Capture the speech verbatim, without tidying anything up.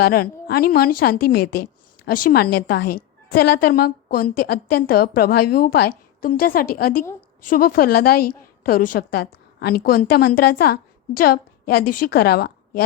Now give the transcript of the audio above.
निवारण आणि मन शांती मिळते अशी मान्यता आहे. चला तर मग, कोणते अत्यंत प्रभावी उपाय तुमच्यासाठी अधिक शुभ फलदायी ठरू शकतात आणि कोणत्या मंत्राचा जप या दिवशी करावा? या.